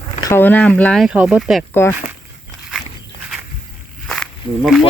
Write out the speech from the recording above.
เขาน้ำหลาย เขาบ่แตกกอ นี่มา